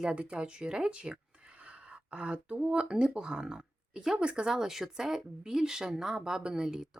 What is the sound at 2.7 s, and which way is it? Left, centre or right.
Speech, centre.